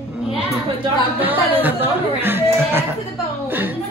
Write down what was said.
Yeah. Put Dr. Bone and a bone around it. To the bone.